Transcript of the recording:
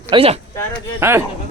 આવી જા. હા.